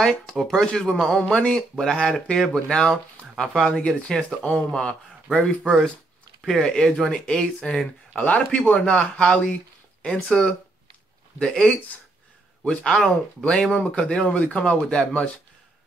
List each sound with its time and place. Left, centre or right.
0.0 s speech: centre
6.6 s speech: centre
8.2 s speech: left
8.5 s speech: centre
12.8 s speech: centre
13.4 s speech: centre